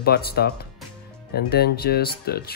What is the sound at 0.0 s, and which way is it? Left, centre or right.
Speech, left.